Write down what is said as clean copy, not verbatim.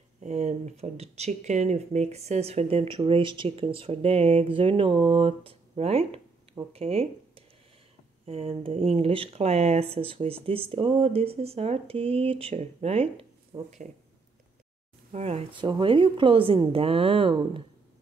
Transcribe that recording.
And for the chicken, if it makes sense for them to raise chickens for the eggs or not, right? Okay. And the English classes, who is this? Oh, this is our teacher, right? Okay. All right, so when you're closing down,